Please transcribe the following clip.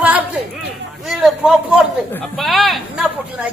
வார்த்தை வீடு போறது. அப்பா. என்ன போட்டு?